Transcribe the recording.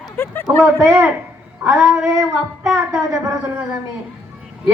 உங்க பெயர், அதாவது உங்க அப்பா அத்தா வச்ச பேரை சொல்லுங்க சாமி.